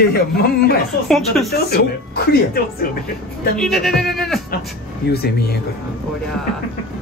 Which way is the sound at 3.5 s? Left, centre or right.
Centre.